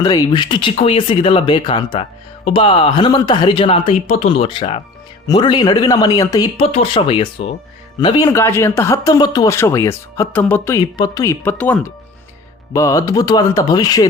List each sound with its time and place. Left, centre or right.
0.0 s speech: centre